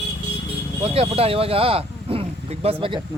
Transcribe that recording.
Okay ಪುಟ, ಇವಾಗ big boss ಬಗ್ಗೆ.